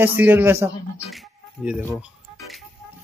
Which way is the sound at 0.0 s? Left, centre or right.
Centre.